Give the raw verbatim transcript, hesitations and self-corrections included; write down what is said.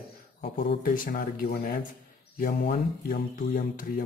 Of rotation are given as M one, M two, M three.